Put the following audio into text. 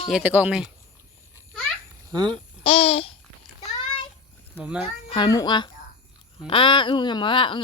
เยแต่กองแม่ ฮะ บ่แม่ หาหมูอ่ะ อ่ะอืออย่ามา